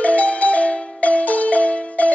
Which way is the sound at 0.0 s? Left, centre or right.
Left.